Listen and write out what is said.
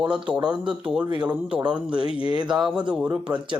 தொடர்ந்து தோல்விகளும் தொடர்ந்து ஏதாவது ஒரு பிரச்சனை.